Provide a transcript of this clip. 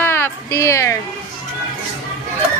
Up there.